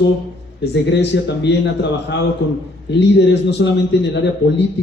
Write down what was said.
Desde Grecia también ha trabajado con líderes, no solamente en el área política,